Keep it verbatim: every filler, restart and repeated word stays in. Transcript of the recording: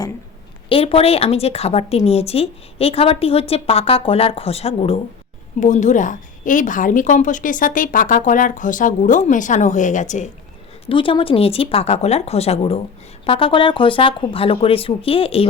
এরপরে আমি যে খাবারটি নিয়েছি, এই খাবারটি হচ্ছে পাকা কলার খোসা গুঁড়ো। বন্ধুরা, এই ভার্মি কম্পোস্টের সাথেই পাকা কলার খোসা গুঁড়ো মেশানো হয়ে গেছে। দু চামচ নিয়েছি পাকা কলার খোসা গুঁড়ো। পাকা কলার খোসা খুব ভালো করে শুকিয়ে এই।